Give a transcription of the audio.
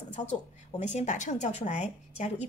怎么操作？我们先把秤叫出来，加入一。